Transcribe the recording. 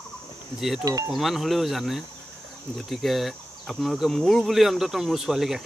যিহেতু অকণমান হ'লেও জানে, গতিকে আপোনালোকে মোৰ বুলি অন্ততঃ মোৰ ছোৱালীক।